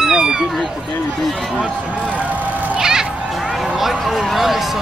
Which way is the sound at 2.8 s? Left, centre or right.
Centre.